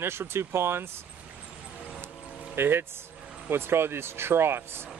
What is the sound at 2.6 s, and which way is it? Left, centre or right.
Speech, right.